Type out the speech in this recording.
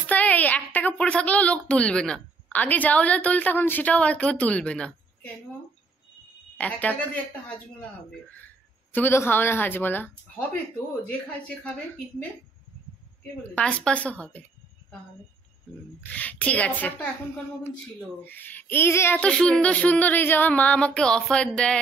রাস্তায় এই 1 টাকা পড়ে থাকলেও লোক তুলবে না। আগে যাও যা তুলতে, এখন সেটাও আর কেউ তুলবে না। কেন? 1 টাকা দিয়ে একটা হাজমোলা হবে। তুমি তো খাও না হাজমোলা। হবে তো, যে খায় সে খাবে, কিনবে। কে বলে? পাস পাসও হবে। তাহলে ঠিক আছে। অফারটা এখনকার মতন ছিল। এই যে এত সুন্দর সুন্দর, এই যে আমার মা আমাকে অফার দেয়।